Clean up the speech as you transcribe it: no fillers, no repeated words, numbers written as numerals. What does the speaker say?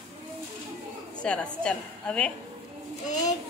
સરસ, ચાલો હવે. એક.